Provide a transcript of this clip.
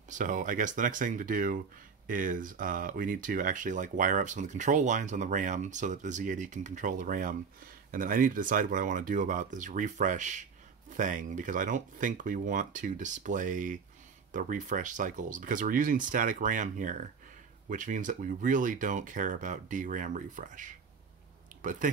So I guess the next thing to do is we need to actually like wire up some of the control lines on the RAM so that the Z80 can control the RAM. And then I need to decide what I want to do about this refresh thing, because I don't think we want to display the refresh cycles because we're using static RAM here, which means that we really don't care about DRAM refresh. But